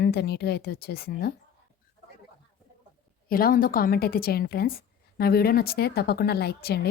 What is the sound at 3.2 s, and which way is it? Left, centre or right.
A woman's voice, left.